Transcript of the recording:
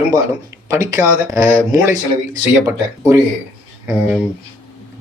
பெரும்பாலும் படிக்காத மூளை செலவை செய்யப்பட்ட ஒரு.